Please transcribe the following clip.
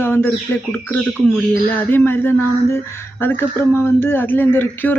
வந்து ரிப்ளை கொடுக்குறதுக்கும் முடியலை. அதே மாதிரி தான் நான் வந்து அதுக்கப்புறமா வந்து அதுலேருந்து ரிக்யூர்.